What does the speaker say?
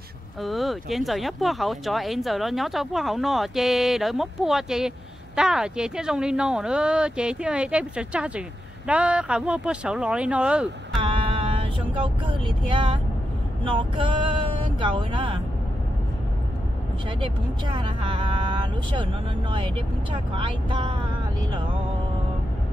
Ừ, trên giờ nhớ bùa hậu cho em giờ nó nhớ cho bùa hậu nó chê đợi mất bùa chê ta chê thế rong đi nó nữa chê thế đây sẽ cha chừng đó cả bùa bùa sầu lò đi nó. À, trong câu cơ li thia nó cơ gầu nè sẽ để bún cha là hà lúc sợ nó nói để bún cha có ai ta đi lọ.